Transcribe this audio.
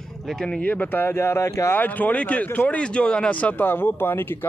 लेकिन ये बताया जा रहा है कि आज थोड़ी जो है ना सतह वो पानी की।